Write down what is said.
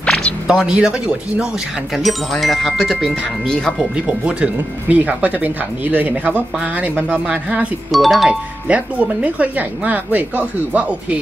ตอนนี้เราก็อยู่ที่นอกชานกันเรียบร้อยแล้วนะครับก็จะเป็นถังนี้ครับผมที่ผมพูดถึงนี่ครับก็จะเป็นถังนี้เลยเห็นไหมครับว่าปลาเนี่ยมันประมาณ50ตัวได้และตัวมันไม่ค่อยใหญ่มากเว้ยก็ถือว่าโอเค